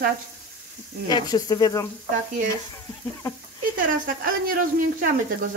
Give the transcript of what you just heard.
No. Jak wszyscy wiedzą. Tak jest. I teraz tak, ale nie rozmiękczamy tego.